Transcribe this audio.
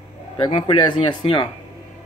Pega uma colherzinha assim, ó.